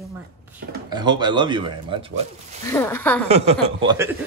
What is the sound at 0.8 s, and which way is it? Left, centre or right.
Speech, centre.